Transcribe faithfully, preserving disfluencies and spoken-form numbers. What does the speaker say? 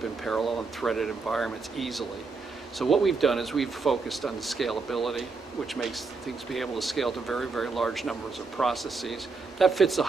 In parallel and threaded environments easily. So what we've done is we've focused on the scalability, which makes things be able to scale to very, very large numbers of processes. That fits the